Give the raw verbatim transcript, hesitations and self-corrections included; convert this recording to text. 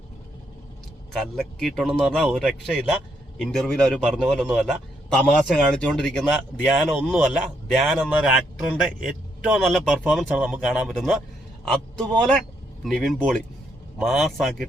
കലക്കിയിട്ടുണ്ടെന്ന് പറഞ്ഞാൽ ഒരു രക്ഷയില്ല. ഇന്റർവ്യൂവിൽ അവർ പറഞ്ഞ പോലെ ഒന്നുമല്ല, തമാശ കാണിച്ചുകൊണ്ടിരിക്കുന്ന ധ്യാനം ഒന്നുമല്ല. ധ്യാൻ എന്ന ഒരു ആക്ടറിന്റെ ഏറ്റവും നല്ല പെർഫോമൻസ് ആണ് നമുക്ക് കാണാൻ പറ്റുന്നത്. അതുപോലെ നിവിൻ പോളി മാസാക്കി.